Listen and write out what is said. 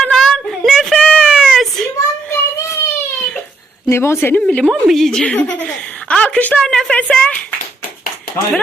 Kazanan Nefes. Limon benim. Limon senin mi? Limon mu yiyeceksin? Alkışlar Nefes'e.